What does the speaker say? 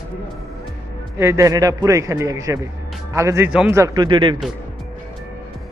এই দেখেন এটা পুরাই খালি এক হিসেবে, আগে যে জমজাকট দুইটার ভিতর।